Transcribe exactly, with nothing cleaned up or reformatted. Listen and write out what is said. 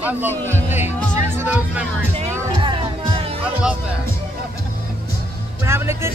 I love that. Hey, cheers to those memories. Thank you so much. I love that. We're having a good